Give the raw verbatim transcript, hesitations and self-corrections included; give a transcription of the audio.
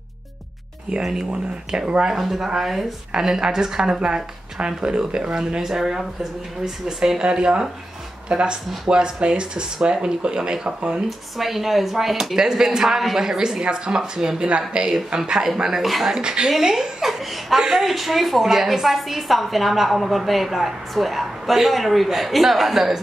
You only wanna get right under the eyes. And then I just kind of like try and put a little bit around the nose area because me and Harisi were saying earlier that that's the worst place to sweat when you've got your makeup on. Sweaty nose right here. There's been times where Harisi has come up to me and been like, babe, and patted my nose like. Really? I'm very truthful. Like, yes. If I see something, I'm like, oh my god, babe, like, sort it out. But not in a rude way. No, I know.